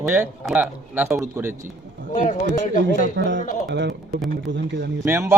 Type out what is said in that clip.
হয়ে আমরা রাস্তা অবরোধ করেছি। এই বিষয়ে আপনারা এলাকার প্রধানকে জানিয়েছেন? মেম্বার।